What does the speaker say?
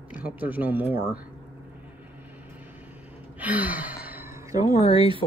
I hope there's no more. Don't worry,